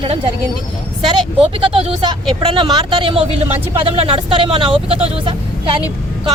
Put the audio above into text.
జరిగింది. సరే, ఓపికతో చూసా, ఎప్పుడన్నా మారుతారేమో వీళ్ళు, మంచి పదంలో నడుస్తారేమో నా ఓపికతో చూసా. కానీ